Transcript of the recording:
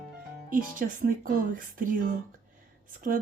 Із часникових стрілок.